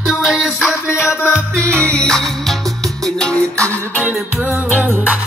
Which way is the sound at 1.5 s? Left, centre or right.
Centre.